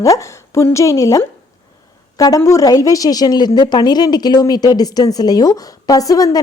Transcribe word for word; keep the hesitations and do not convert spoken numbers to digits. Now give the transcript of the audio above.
புஞ்சை நிலம் கடம்பூர் ரயில்வே ஸ்டேஷன்லேருந்து பன்னிரெண்டு கிலோமீட்டர் டிஸ்டன்ஸ்லையும் பசுவந்தன்.